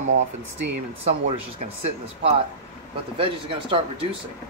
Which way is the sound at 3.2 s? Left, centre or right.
Centre.